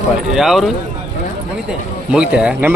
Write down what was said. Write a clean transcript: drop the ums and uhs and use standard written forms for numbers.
ఎవరు? ముగితే. నెంబర్.